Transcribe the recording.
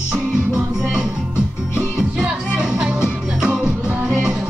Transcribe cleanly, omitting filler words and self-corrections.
She wants it. He's got it. Cold-blooded.